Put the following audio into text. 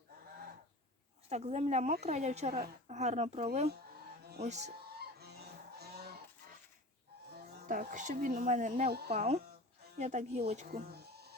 Ось так, земля мокра, я вчора гарно пролив. Ось так, щоб він у мене не впав. Я так гілочку.